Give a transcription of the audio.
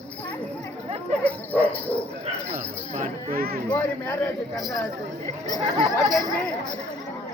Your marriage, congratulations. What is mean?